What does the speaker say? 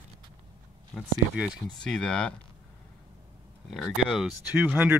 Let's see if you guys can see that. There it goes, 200